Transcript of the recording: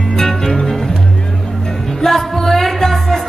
Las puertas.